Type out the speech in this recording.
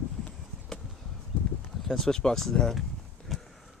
What kind of switch box does it have?